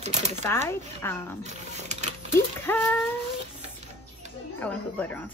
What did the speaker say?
It to the side because I want to put butter on.